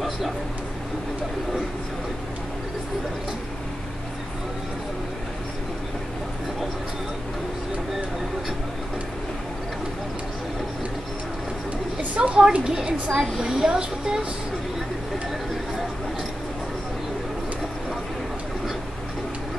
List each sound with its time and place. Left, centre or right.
12.2 s a woman's voice: right
13.4 s speech: centre
13.7 s a woman's voice: right